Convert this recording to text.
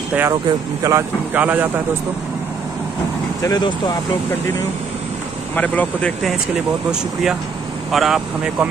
तैयार होकर निकाला जाता है दोस्तों। चलिए दोस्तों, आप लोग कंटिन्यू हमारे ब्लॉग को देखते हैं, इसके लिए बहुत बहुत शुक्रिया। और आप हमें कमेंट।